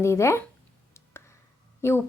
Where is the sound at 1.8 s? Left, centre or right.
Left.